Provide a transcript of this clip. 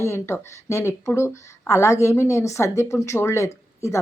ఏంటో, నేను ఎప్పుడు అలాగేమీ నేను సందీప్ని చూడలేదు. ఇది.